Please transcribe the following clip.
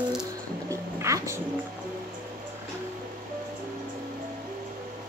Action.